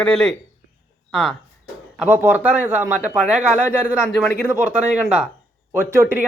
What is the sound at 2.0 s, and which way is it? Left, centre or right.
Speech, centre.